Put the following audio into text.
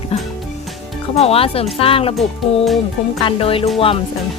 เขาบอกว่าเสริมสร้างระบบภูมิคุ้มกันโดยรวมเสริม